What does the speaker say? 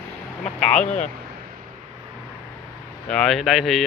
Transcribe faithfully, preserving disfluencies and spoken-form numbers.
Nó mắc cỡ nữa rồi. Rồi đây thì.